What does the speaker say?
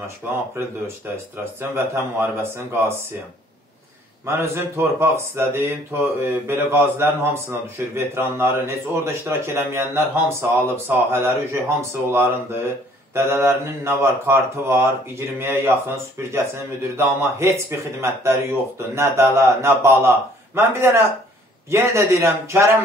Məşğulam, aprel döyüşdə iştirakçıyam, Vətən müharibəsinin qazisiyəm. Mən özüm torpaq istədim, belə qazilərin hamısına düşür, veteranların, heç orada iştirak eləməyənlər hamısı alıb sahələri, hamısı onlarındır. Dədələrinin nə var, kartı var, 20-yə yaxın süpürgəsinin müdiridir, amma heç bir xidmətləri yoxdur, nə dələ, nə bala. Mən bir dənə, yenə də deyirəm, Kərəm.